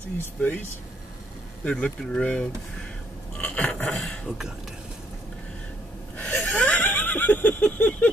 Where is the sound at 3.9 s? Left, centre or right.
Centre.